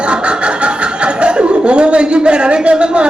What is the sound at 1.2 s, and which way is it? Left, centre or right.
Speech, right.